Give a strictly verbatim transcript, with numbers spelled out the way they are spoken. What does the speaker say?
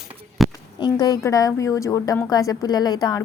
ఇంకా ఇక్కడ వ్యూ చూడడము, కాసేపు పిల్లలు అయితే ఆడు.